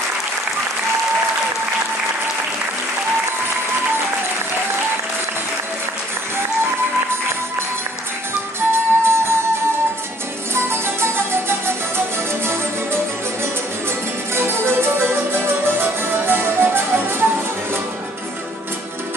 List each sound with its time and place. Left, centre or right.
8.5 s music: right
10.5 s music: right